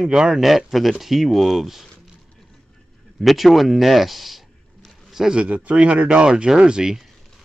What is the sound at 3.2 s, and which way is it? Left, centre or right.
Speech, centre.